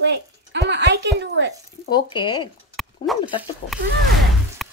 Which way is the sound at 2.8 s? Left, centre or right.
Centre.